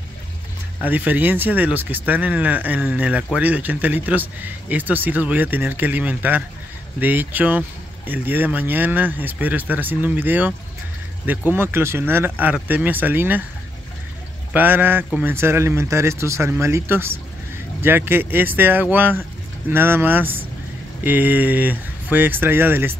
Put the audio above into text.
A diferencia de los que están en el acuario de 80 litros, estos sí los voy a tener que alimentar. De hecho, el día de mañana espero estar haciendo un video de cómo eclosionar Artemia salina para comenzar a alimentar estos animalitos, ya que este agua nada más fue extraída del